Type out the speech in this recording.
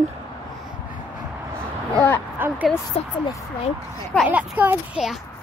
Alright, I'm going to stop on this swing. Right, let's go over here.